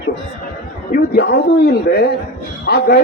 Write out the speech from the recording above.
ಇವತ್ತು ಯಾವುದೂ ಇಲ್ಲದೆ ಆ.